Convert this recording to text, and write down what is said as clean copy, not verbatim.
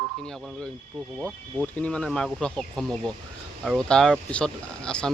বহুতখিনি আপোনালোকৰ ইম্প্ৰুভ হ'ব, বহুতখিনি মানে মাৰ্ক উঠোৱা সক্ষম হ'ব। আৰু তাৰ পিছত আছাম।